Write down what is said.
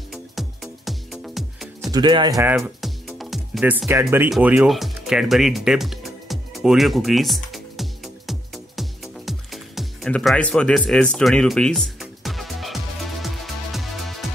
So today I have this Cadbury Oreo, Cadbury dipped Oreo cookies, and the price for this is 20 rupees.